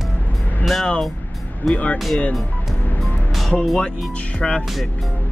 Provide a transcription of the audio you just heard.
Now we are in Hawaii traffic.